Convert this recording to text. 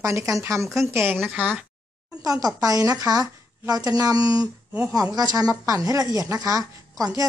ไปในการทำเครื่องแกงนะคะ ขั้นตอนต่อไปนะคะ เราจะนำหัวหอมกับกระชายมาปั่นให้ละเอียดนะคะ ก่อนที่จะ